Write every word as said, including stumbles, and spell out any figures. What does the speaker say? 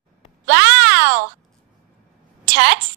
Wow! Touch.